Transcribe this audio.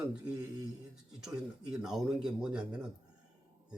이쪽에 이게 나오는 게 뭐냐면은.